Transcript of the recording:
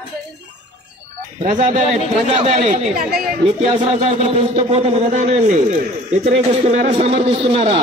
ప్రజా బ్యాలెట్, ప్రజా బ్యాలెట్. నిత్యావసర సరుకులు పెంచుతూ పోతున్న విధానాన్ని వ్యతిరేకిస్తున్నారా, సమర్థిస్తున్నారా?